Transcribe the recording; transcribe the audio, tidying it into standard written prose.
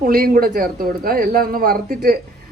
പുളിയും കൂടെ ചേർത്ത് കൊടുക്കുക. എല്ലാം ഒന്ന് വറുത്തിട്ട്.